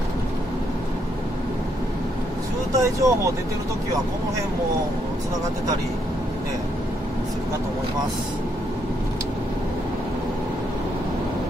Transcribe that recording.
渋滞情報出てるときはこの辺もつながってたりね、するかと思います。